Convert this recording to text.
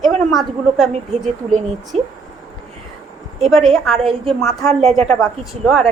এবারে মাছগুলোকে আমি ভেজে তুলে নিচ্ছি। এবারে আর এই যে মাথার লেজাটা বাকি ছিল, আর।